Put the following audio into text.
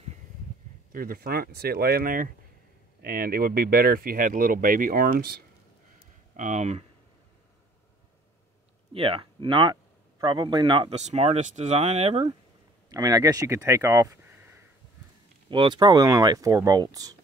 Through the front, see it laying there? And it would be better if you had little baby arms. Yeah, probably not the smartest design ever. I mean, I guess you could take off, well, it's probably only like 4 bolts.